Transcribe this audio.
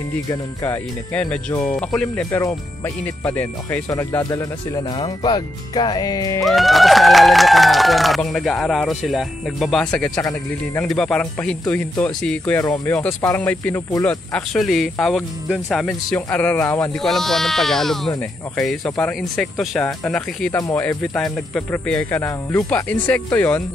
Hindi ganun kainit. Ngayon medyo makulimlim pero mainit pa din. Okay, so nagdadala na sila ng pagkain. Tapos naalala nyo kahapon habang nag-aararo sila, nagbabasag at saka naglilinang, di ba parang pahinto-hinto si Kuya Romeo. Tapos parang may pinupulot. Actually, tawag dun sa amin is yung ararawan. Di ko alam kung anong Tagalog nun eh. Okay, so parang insekto siya na nakikita mo every time nagpe-prepare ka ng lupa. Insekto yon.